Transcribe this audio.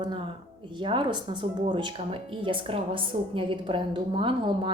Вона ярусна з оборочками і яскрава сукня від бренду Mango.